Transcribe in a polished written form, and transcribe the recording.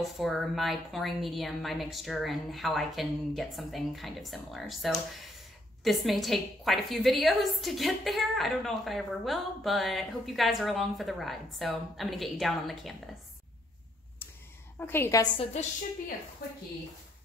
For my pouring medium, my mixture, and how I can get something kind of similar. So this may take quite a few videos to get there. I don't know if I ever will, but hope you guys are along for the ride. So I'm gonna get you down on the canvas. Okay, you guys, so this should be a quickie.